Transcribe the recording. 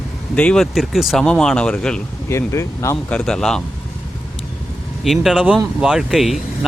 தெய்வத்திற்கு சமமானவர்கள் என்று நாம் கருதலாம். இன்றளவும் வாழ்க்கை.